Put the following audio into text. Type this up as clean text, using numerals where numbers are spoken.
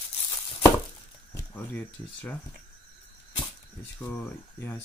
और ये तीसरा, इसको यहाँ।